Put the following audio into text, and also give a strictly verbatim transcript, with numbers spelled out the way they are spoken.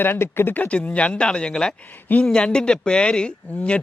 രണ്ട് കിടുക്കാച്ചി ഞണ്ടാണ് ഞങ്ങളെ. ഈ ഞണ്ടിന്റെ പേര്.